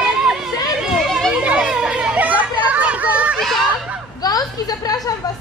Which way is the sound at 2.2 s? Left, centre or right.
Right.